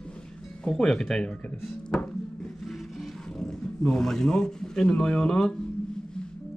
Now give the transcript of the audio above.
ここを避けたいわけです。ローマ字の N のような。